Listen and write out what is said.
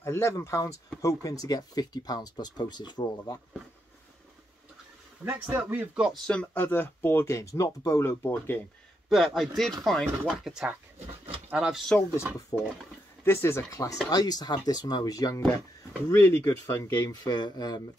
£11, hoping to get £50 plus postage for all of that. Next up, we have got some other board games, not the Bolo board game, but I did find Whack Attack, and I've sold this before. This is a classic. I used to have this when I was younger. Really good fun game for